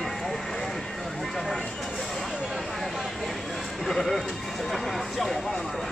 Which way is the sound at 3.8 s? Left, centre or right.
Centre.